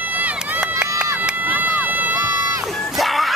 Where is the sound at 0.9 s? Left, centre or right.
Right.